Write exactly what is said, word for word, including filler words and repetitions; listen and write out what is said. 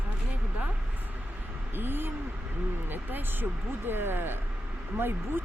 Них, да? І м, те, що буде майбутнє.